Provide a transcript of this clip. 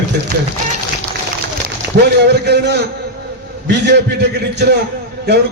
తెచ్చారు. పోనీ ఎవరికైనా బీజేపీ టికెట్ ఇచ్చినా ఎవరు?